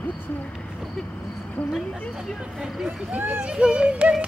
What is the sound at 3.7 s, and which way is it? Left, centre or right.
Music, right.